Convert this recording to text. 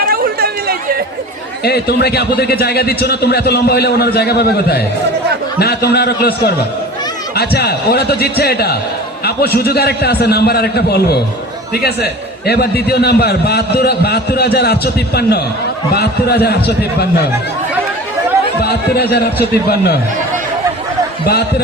এই তোমরা কি আপুদেরকে জায়গা দিচ্ছ না? তোমরা এত লম্বা হইলে ওনারা জায়গা পাবে কোথায়? না, তোমরা আরো ক্লোজ করবা। আচ্ছা, ওরা তো জিতছে এটা। আপু সুযোগ আরেকটা আছে, নাম্বার আরেকটা বলবো, ঠিক আছে? এবার দ্বিতীয় নাম্বার 72,853, 72,853, 72,853, 72।